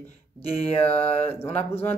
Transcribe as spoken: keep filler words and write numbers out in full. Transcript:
des euh, on a besoin.